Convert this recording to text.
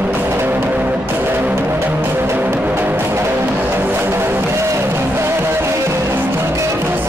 (no speech)